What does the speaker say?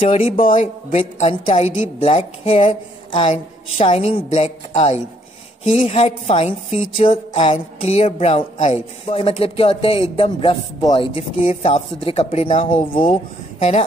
Sturdy boy with untidy black hair and shining black eyes. He had fine features and clear brown eyes. Boy मतलब क्या होता है? एकदम rough boy, जिसके साफ सुथरे कपड़े ना हो वो, है ना।